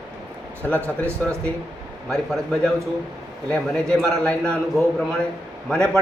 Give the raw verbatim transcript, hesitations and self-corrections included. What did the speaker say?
છેલ્લા છત્રીસ વર્ષથી મારી ફરજ બજાવું છું, એટલે મને જે મારા લાઈનના અનુભવો પ્રમાણે મને પણ.